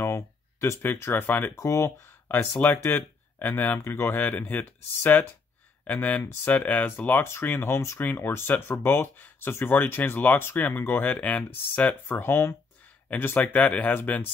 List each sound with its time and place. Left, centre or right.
0.0 s a sound: left
0.8 s speech: left
1.6 s speech: left
2.6 s speech: left
12.1 s speech: left